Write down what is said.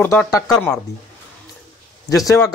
जोरदार टक्कर मार दी, जिससे वह।